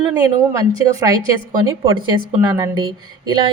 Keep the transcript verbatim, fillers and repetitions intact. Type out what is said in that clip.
నేను మంచిగా ఫ్రై చేసుకొని పొడి చేసుకున్నానండి. ఇలా.